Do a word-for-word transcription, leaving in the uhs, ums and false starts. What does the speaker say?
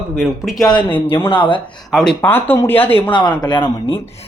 எனக்கு பிடிக்காத யமுனாவை, அப்படி பார்க்க முடியாத யமுனாவை நான் கல்யாணம் பண்ணி.